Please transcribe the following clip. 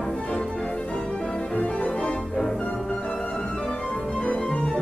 (no speech)